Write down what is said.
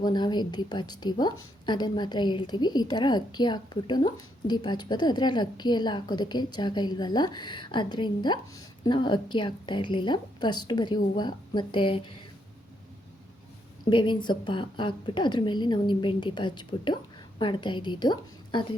ನಾವು ಹೇಗೆ ದೀಪ ಹಚ್ತೀವೋ ಅದನ್ನು ಮಾತ್ರ ಹೇಳ್ತೀವಿ. ಈ ಥರ ಅಕ್ಕಿ ಹಾಕ್ಬಿಟ್ಟು ದೀಪ ಹಚ್ಬೋದು. ಅದರಲ್ಲಿ ಅಕ್ಕಿ ಎಲ್ಲ ಹಾಕೋದಕ್ಕೆ ಜಾಗ ಇಲ್ವಲ್ಲ, ಅದರಿಂದ ನಾವು ಅಕ್ಕಿ ಹಾಕ್ತಾಯಿರಲಿಲ್ಲ. ಫಸ್ಟು ಬರೀ ಹೂವು ಮತ್ತು ಬೇವಿನ ಸೊಪ್ಪು ಹಾಕ್ಬಿಟ್ಟು ಅದ್ರ ಮೇಲೆ ನಾವು ನಿಂಬೆಹಣ್ಣು ದೀಪ ಹಚ್ಬಿಟ್ಟು ಮಾಡ್ತಾಯಿದ್ದಿದ್ದು. ಅದರಿಂದ.